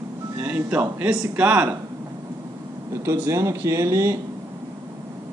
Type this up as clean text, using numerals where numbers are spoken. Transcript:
Então, esse cara, eu estou dizendo que ele.